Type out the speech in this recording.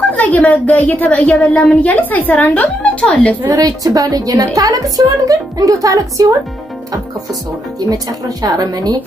እዛ እየበላ ምን እያለ ሳይሰራ እንደውም ይመቸዋል እሱ። ኧረ ይህች ባለጌ ናት። ታለቅ ሲሆን ግን እንደው ታለቅ ሲሆን በጣም ክፉ ሰው ናት። የመጨረሻ አረመኔ።